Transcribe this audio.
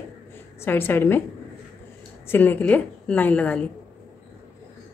Side side में सिलने के लिए लाइन लगा ली।